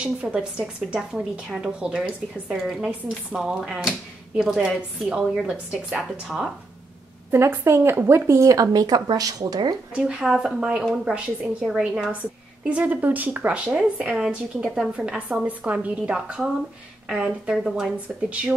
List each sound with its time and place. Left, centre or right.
0.0 s speech: centre
2.6 s a woman's voice: centre
7.2 s speech: right
9.9 s speech: centre